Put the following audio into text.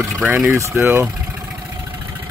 It's brand new still.